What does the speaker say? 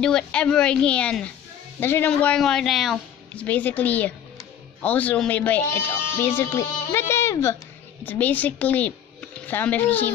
Do it ever again. The shirt I'm wearing right now is basically also made by, it's basically the dev. It's basically found by TV.